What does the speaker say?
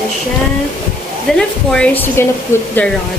Siya. Then, of course, you're gonna put the rod.